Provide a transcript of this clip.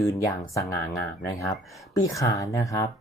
นอย่างสง่างามนะครับ ปีขาลนะครับ